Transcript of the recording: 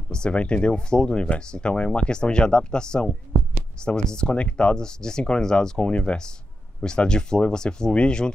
Você vai entender o flow do universo. Então é uma questão de adaptação. Estamos desconectados, desincronizados com o universo. O estado de flow é você fluir junto.